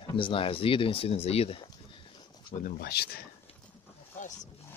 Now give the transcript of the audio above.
Не знаю, заїде він сюди, не заїде. Будемо бачити.